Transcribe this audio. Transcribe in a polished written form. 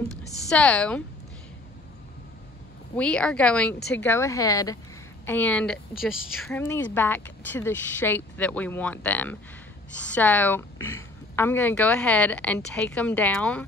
So we are going to go ahead and just trim these back to the shape that we want them. So I'm gonna go ahead and take them down.